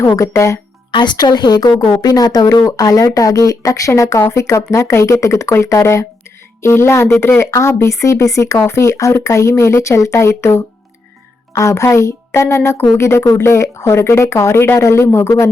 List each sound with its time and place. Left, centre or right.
0.2 s speech: left
1.6 s speech: left
4.2 s speech: left
6.6 s speech: left
11.7 s speech: left